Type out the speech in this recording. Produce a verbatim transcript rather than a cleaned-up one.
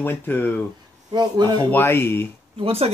Went to uh, Well, when I, Hawaii. Once I